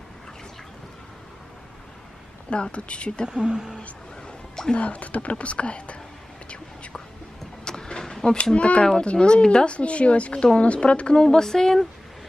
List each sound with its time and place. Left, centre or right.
2.5 s speech: left
3.3 s speech: right
4.7 s speech: left
7.6 s vehicle: left
8.5 s speech: left
11.1 s a woman's voice: left